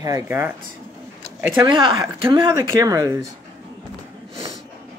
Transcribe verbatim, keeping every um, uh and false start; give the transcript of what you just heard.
I got. Hey, tell me how tell me how the camera is.